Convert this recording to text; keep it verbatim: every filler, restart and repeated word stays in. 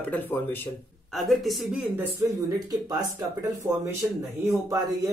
Capital formation. अगर किसी भी इंडस्ट्रियल यूनिट के पास कैपिटल फॉर्मेशन नहीं हो पा रही है।